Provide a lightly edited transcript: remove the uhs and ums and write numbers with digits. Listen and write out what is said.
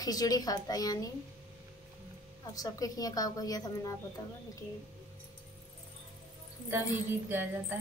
खिचड़ी खाता, यानी अब सबके किया का कहिया हमें ना पता बा, लेकिन तब ये गीत गाया जाता है।